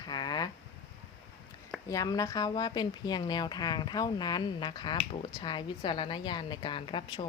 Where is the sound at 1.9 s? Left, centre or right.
Centre.